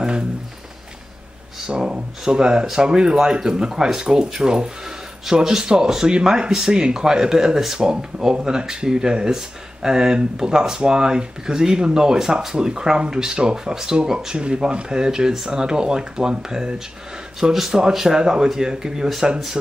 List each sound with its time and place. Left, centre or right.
1.7 s speech: centre